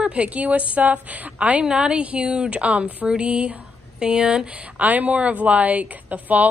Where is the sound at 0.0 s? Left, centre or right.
Centre.